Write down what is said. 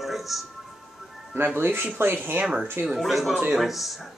And I believe she played Hammer, too, in Fable 2.